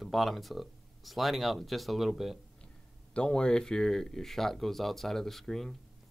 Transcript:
The bottom, it's sliding out just a little bit. Don't worry if your shot goes outside of the screen.